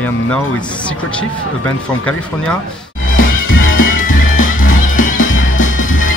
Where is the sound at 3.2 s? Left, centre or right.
Left.